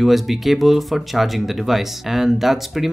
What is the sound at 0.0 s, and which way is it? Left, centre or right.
Speech, centre.